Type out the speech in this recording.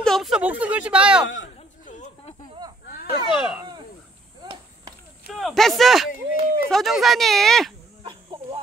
없어. 목숨 걸지 마요. 패스! 서중사님.